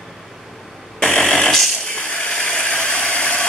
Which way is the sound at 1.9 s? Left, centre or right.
Left.